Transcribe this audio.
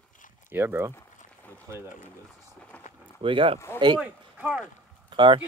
Yeah, bro. We'll play that when he goes to sleep. We got 8. Oh, Boy, car. Car.